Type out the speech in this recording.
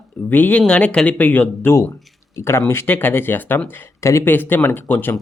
వేయంగానే కలిపేయొద్దు. ఇక్కడ మిస్టేక్ అదే చేస్తాం. కలిపేస్తే మనకి కొంచెం.